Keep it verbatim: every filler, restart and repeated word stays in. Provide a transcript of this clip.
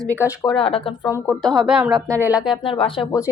বিকাশ করে order confirm করতে হবে। আমরা আপনার এলাকায় আপনার বাসায় পৌঁছে।